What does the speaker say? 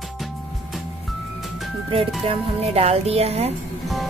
Bread crumb हमने डाल दिया है।